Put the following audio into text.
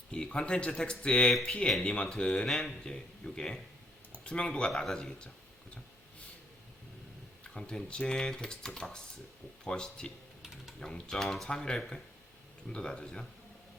이 content text의 p element는 이제 요게 투명도가 낮아지겠죠. 그죠? Content text box opacity 0.3이라 할까요? 좀 더 낮아지나?